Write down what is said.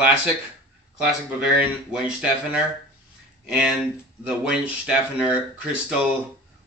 Classic Bavarian Weihenstephaner, and the Weihenstephaner Crystal.